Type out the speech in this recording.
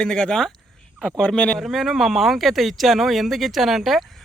కదా ఆ కొరమేను మా మామకైతే ఇచ్చాను. ఎందుకు ఇచ్చానంటే